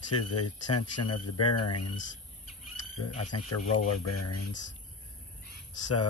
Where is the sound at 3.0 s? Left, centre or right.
Left.